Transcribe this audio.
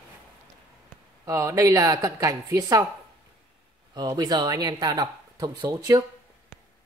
Đây là cận cảnh phía sau. Bây giờ anh em ta đọc thông số trước.